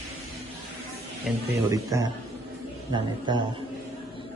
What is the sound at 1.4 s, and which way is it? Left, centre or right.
Speech, centre.